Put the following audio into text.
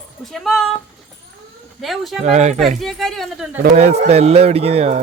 ഉഷമ്മോ, ദേ ഉഷമ്മയുടെ ഒരു പരിചയക്കാരി വന്നിട്ടുണ്ട്. ഇവിടെ സ്മെല്ല് പിടിക്കുന്ന.